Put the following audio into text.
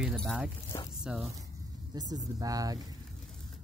The bag. So this is the bag.